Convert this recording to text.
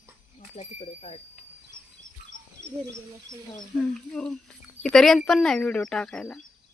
आपला तिकडे काढ. घरी गेला. हो. इथं रेंज पण नाही व्हिडिओ टाकायला.